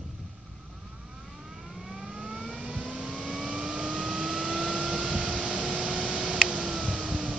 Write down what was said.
(no speech)